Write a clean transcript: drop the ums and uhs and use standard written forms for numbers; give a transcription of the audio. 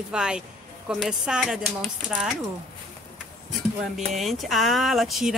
Vai começar a demonstrar o ambiente. Ah, ela tira.